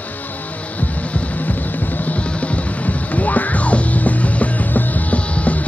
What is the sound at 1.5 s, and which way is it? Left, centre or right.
Music, left.